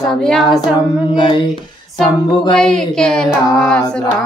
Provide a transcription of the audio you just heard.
सब आश्रम गए, शंभु गए कैलाश।